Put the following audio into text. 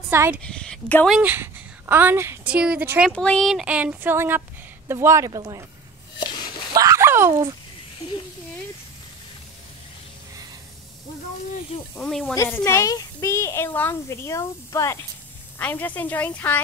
Outside, going on to the trampoline and filling up the water balloon. Wow! We're going to do only one at a time. This may be a long video, but I'm just enjoying time.